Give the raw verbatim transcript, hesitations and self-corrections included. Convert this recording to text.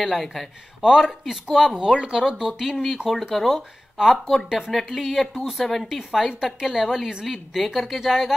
लायक है। और इसको आप होल्ड करो, दो तीन वीक होल्ड करो, आपको डेफिनेटली ये to seventy five तक के लेवल इजीली दे करके जाएगा।